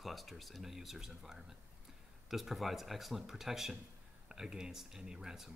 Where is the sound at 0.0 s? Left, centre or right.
Centre.